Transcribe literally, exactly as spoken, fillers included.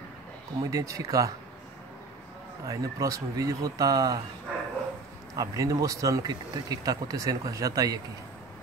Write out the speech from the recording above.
Como identificar. Aí no próximo vídeo eu vou estar abrindo e mostrando o que que tá acontecendo com a jataí aqui.